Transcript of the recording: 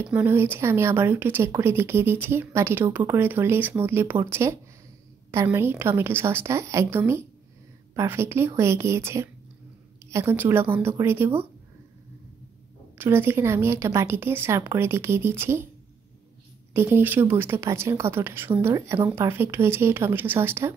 মনে হয়েছে, আমি আবারও একটু চেক করে দেখিয়ে দিচ্ছি। বাটিটা উপর করে ধরলেই স্মুথলি পড়ছে, তার মানে টমেটো সসটা একদমই পারফেক্টলি হয়ে গিয়েছে। এখন চুলা বন্ধ করে দেব। চুলা থেকে নামিয়ে একটা বাটিতে সার্ভ করে দেখিয়ে দিচ্ছি। দেখে নিশ্চয়ই বুঝতে পারছেন কতটা সুন্দর এবং পারফেক্ট হয়েছে এই টমেটো সসটা।